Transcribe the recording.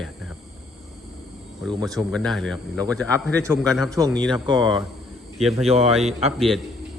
นะครับ มาดูมาชมกันได้เลยครับเราก็จะอัพให้ได้ชมกันครับช่วงนี้นะครับ ก็เตรียมทยอยอัปเดต